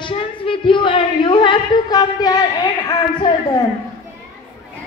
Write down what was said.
Questions with you and you have to come there and answer them.